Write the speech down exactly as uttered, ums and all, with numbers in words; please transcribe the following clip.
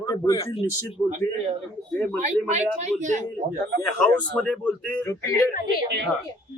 ते बोलतील, निश्चित बोलतील. ते मंत्रिमंडळात बोलतील, ते हाऊस मध्ये बोलतील. हा.